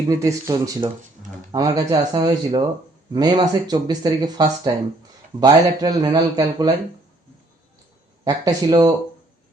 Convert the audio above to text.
কিডনিতে স্টোন ছিল। আমার কাছে আসা হয়েছিল মে মাসের 24 তারিখে first time. Bilateral renal calculi, একটা ছিল।